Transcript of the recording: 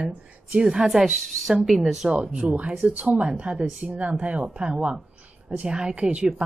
即使他在生病的时候，主还是充满他的心，让他有盼望，而且还可以去帮。